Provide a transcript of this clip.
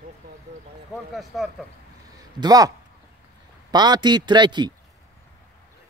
Сколько стартов? Dva. Pátý, třetí.